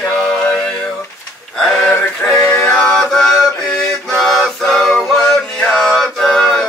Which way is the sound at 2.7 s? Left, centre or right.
Centre.